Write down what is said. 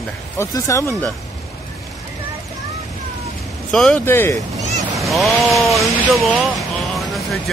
Otur sən bunda. Soyuq deyil. Aa, Ümidə bax. Aa, nəsə.